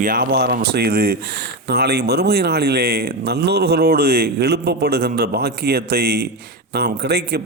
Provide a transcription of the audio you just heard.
வியாபாரம் செய்து நாளை மறுமை நாளிலே நல்லோர்களோடு எழுப்பப்படுகின்ற பாக்கியத்தை நாம் கிடைக்க.